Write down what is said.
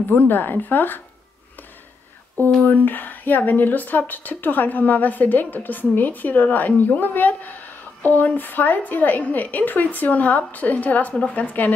Wunder einfach. Und ja, wenn ihr Lust habt, tippt doch einfach mal, was ihr denkt, ob das ein Mädchen oder ein Junge wird. Und falls ihr da irgendeine Intuition habt, hinterlasst mir doch ganz gerne